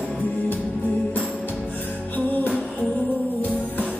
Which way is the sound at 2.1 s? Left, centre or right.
Left.